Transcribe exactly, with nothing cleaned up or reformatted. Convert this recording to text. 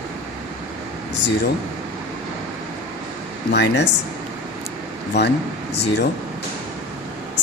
zero minus one zero.